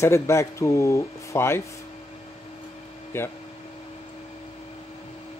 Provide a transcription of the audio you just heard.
Set it back to 5. Yeah.